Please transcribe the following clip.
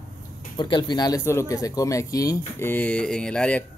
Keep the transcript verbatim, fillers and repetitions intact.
Porque al final esto es lo que se come aquí eh, en el área.